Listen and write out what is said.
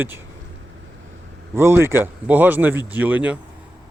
Велике багажне відділення.